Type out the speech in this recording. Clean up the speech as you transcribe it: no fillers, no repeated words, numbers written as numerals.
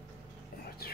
Evet.